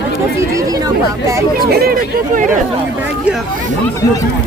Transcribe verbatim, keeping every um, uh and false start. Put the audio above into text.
Go see Gigi and Oprah, okay?